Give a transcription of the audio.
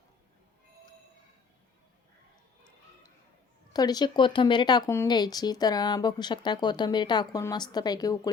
थोडीशी कोथिंबीर टाकून घ्यायची. तर बघू शकता कोथिंबीर टाकून मस्तपैकी उकळी.